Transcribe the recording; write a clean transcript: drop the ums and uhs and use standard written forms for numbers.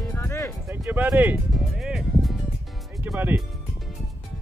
Thank you, buddy. Thank you, buddy.